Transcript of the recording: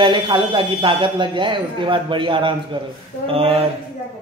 पहले खा लो ताकि ताकत लग जाए, उसके बाद बढ़िया आराम से करो। और।